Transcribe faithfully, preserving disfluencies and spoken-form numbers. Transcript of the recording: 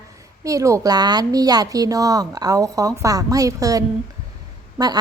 มีลูกหลานมีญาติพี่น้อง เอาของฝากมาให้เพิ่น มัน